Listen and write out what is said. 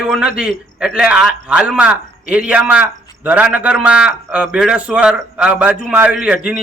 આવ્યો નથી. એટલે આ હાલમાં એરિયામાં ધરાનગરમાં બેડેશ્વર બાજુમાં આવેલી અઢીની.